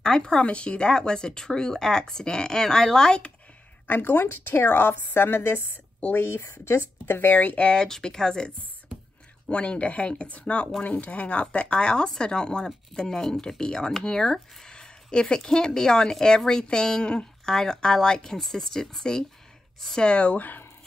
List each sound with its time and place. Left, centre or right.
0.0 s speech: centre
3.8 s a woman's voice: left
7.2 s speech: left; by 8.5 s centre
9.5 s speech: left